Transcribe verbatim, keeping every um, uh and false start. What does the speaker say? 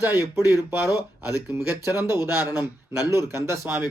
எப்படி இருப்பாரோ அதுக்கு மிகச்சிறந்த உதாரணம் நல்லூர் கந்தசுவாமி.